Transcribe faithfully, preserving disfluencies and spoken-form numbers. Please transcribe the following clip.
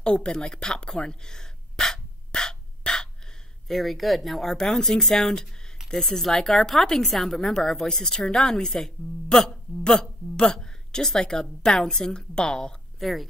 Open like popcorn. P, p, p. Very good. Now our bouncing sound. This is like our popping sound, but remember our voice is turned on. We say b, b, b, just like a bouncing ball. Very good.